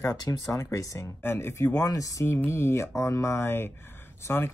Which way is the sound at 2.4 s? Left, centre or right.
Left.